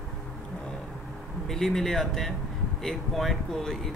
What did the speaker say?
मिली में ले आते हैं। एक पॉइंट को।